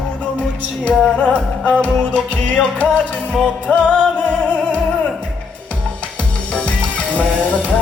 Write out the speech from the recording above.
아무도 묻지 않아. 아무도 기억하지 못하는.